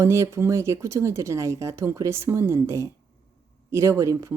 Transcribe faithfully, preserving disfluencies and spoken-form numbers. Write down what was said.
어느해 부모에게 꾸중을 들은 아이가 동굴에 숨었는데 잃어버린 부모.